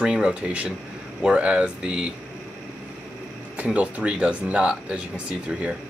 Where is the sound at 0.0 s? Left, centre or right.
Centre.